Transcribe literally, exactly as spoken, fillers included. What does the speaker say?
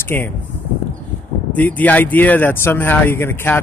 Game. The, the idea that somehow you're gonna capture